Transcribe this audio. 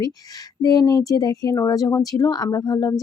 দেন এই যে দেখেন ওরা যখন ছিল আমরা ভাবলাম।